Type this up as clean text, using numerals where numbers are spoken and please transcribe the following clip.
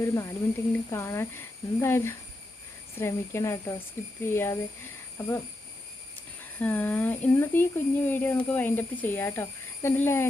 ഒരു 4 മിനിറ്റെങ്കിലും കാണാൻ എന്തായാലും ശ്രമിക്കണം കേട്ടോ, സ്കിപ്പ് ചെയ്യാതെ. അപ്പം ഇന്നത്തെ ഈ കുഞ്ഞു വീഡിയോ നമുക്ക് വൈൻഡപ്പ് ചെയ്യാം കേട്ടോ. എന്നിട്ടല്ലേ.